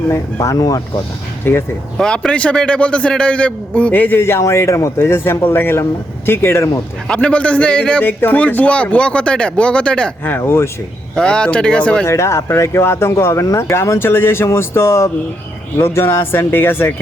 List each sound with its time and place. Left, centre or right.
0.3 s speech: left
1.5 s a man's voice: left
2.0 s speech: centre
4.2 s a man's voice: left
7.1 s speech: centre
10.3 s speech: left
11.1 s speech: centre
12.0 s speech: left